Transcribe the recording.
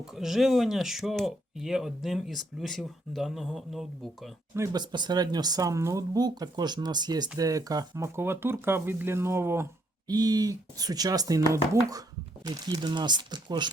Живлення, що є одним із плюсів даного ноутбука. Ну і безпосередньо сам ноутбук. Також у нас є деяка макулатурка від Lenovo і сучасний ноутбук, який до нас також.